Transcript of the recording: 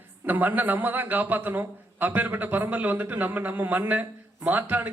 இந்த மண்ணை நம்ம தான் காப்பாற்றணும். அப்பேற்பட்ட பரம்பரையில் வந்துட்டு நம்ம மண்ணை மாற்றானுக்கு.